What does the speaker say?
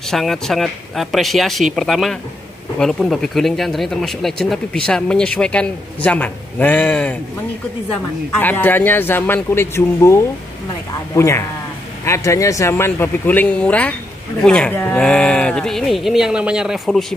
Sangat-sangat apresiasi. Pertama, walaupun babi guling Chandra ini termasuk legend, tapi bisa menyesuaikan zaman. Nah, mengikuti zaman. Adanya zaman kulit jumbo mereka ada. Punya. Adanya zaman babi guling murah punya. Ada. Nah, jadi ini yang namanya revolusi.